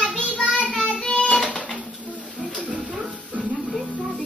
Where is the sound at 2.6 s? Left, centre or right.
Right.